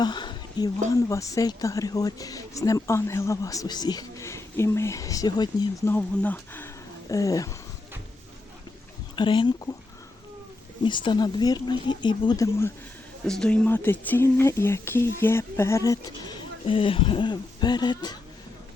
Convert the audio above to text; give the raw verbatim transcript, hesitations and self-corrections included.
Іван, Василь та Григорій. З Днем Ангела вас усіх. І ми сьогодні знову на е, ринку міста Надвірної і будемо здоймати ціни, які є перед, е, е, перед.